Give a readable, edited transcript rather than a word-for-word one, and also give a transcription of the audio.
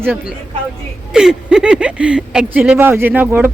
झोपले. ॲक्च्युली भाऊजींना गोड.